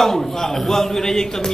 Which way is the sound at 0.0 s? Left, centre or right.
Centre.